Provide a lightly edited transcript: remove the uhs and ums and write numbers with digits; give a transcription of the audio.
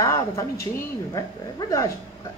Tá mentindo, né? É verdade.